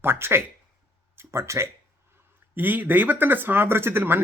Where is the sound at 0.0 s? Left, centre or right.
Right.